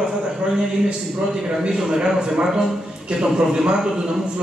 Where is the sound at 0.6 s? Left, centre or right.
Centre.